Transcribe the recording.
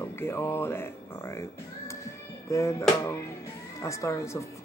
Get all that, all right. Then I started to